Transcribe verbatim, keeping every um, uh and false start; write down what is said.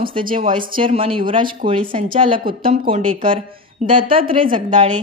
संस्थेचे vice chairman युवराज कोळी, संचालक उत्तम कोंडेकर, दत्तात्रय जगदाळे.